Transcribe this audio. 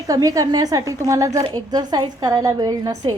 कमी करण्यासाठी तुम्हाला जर एक्झरसाईज करायला वेळ नसेल.